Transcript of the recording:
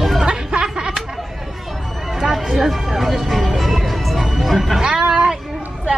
Gotcha. Ah, you're so.